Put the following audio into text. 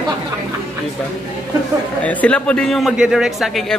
Diba? Ayan, sila po din yung magde-direct sa aking.